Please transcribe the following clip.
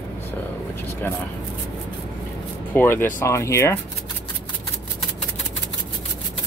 So we're just gonna pour this on here.